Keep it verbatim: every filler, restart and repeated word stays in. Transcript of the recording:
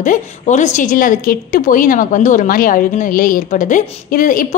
ஒரு ஸ்டேஜில் அது கெட்டு போய் நமக்கு வந்து ஒரு மாதிரி அழுகுன நிலை ஏற்படுது. இது இப்போ.